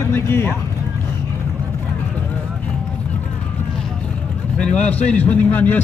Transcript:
In the gear. Anyway, I've seen his winning run yesterday.